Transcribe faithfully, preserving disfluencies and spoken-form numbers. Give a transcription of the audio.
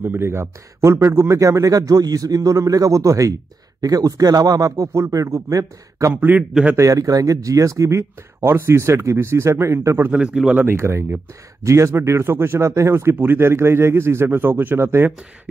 में मिलेगा। Full paid group में क्या मिलेगा, जो इन दोनों मिलेगा वो तो है ही, ठीक है। उसके अलावा हम आपको full paid group में कंप्लीट जो है तैयारी कराएंगे, जीएस की भी और सीसेट की भी। सीसेट में इंटरपर्सनल स्किल वाला नहीं कराएंगे। जीएस में डेढ़ सौ क्वेश्चन आते हैं, उसकी पूरी तैयारी कराई जाएगी। सीसेट में सौ क्वेश्चन आते हैं।